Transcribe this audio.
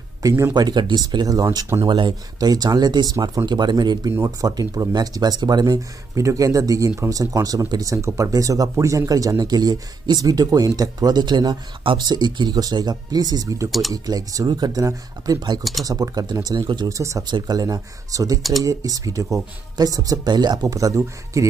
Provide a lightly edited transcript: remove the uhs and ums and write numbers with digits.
Premium quality का display के साथ लॉन्च होने वाला है। तो ये जान लेते हैं स्मार्टफोन के बारे में, Redmi Note 14 Pro Max device के बारे में। वीडियो के अंदर दी गई information consumer prediction के ऊपर बेस होगा। पूरी जानकारी जानने के लिए इस वीडियो को एंड तक पूरा देख लेना। आपसे एक ही रिक्वेस्ट रहेगा, प्लीज इस वीडियो को एक लाइक जरूर कर देना, अपने भाई को थोड़ा सपोर्ट कर देना, चैनल को जरूर से सब्सक्राइब कर लेना। सो देखते रहिए इस वीडियो को। गाइस सबसे पहले आपको बता दूं कि